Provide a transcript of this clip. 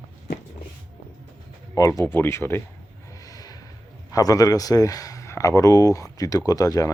অল্প পরিসরে। আপনাদের কাছে আবারও কৃতজ্ঞতা জানাই।